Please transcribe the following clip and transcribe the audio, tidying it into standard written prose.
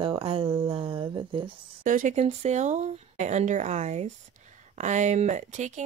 So I love this. So to conceal my under eyes, I'm taking